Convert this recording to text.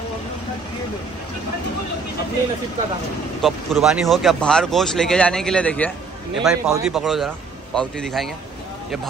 अपने नसीब का था। तो अब कुर्बानी हो क्या बाहर गोश्त लेके जाने के लिए देखिए ये भाई पावती पकड़ो जरा, पावती दिखाएंगे। ये।